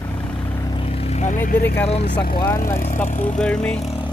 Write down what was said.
Kami diri karon sa kuan, nag-stop over mi.